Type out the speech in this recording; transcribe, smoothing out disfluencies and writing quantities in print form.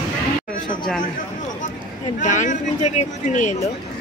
সব জানে। ডানকুনি থেকে এক্ষুনি এলো।